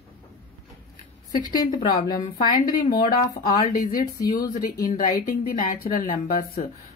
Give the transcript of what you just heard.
16th problem, find the mode of all digits used in writing the natural numbers.